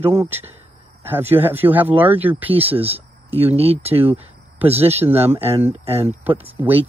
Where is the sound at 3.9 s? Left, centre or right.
Centre.